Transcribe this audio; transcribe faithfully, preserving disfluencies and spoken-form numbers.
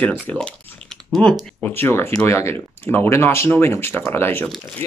けるんですけど。うん。お千代が拾い上げる。今俺の足の上に落ちたから大丈夫。次。